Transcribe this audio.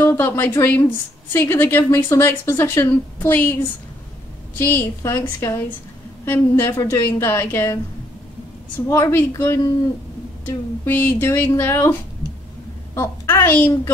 About my dreams. Is he gonna give me some exposition, please? Gee, thanks guys. I'm never doing that again. So what are we going to be doing now? Well, I'm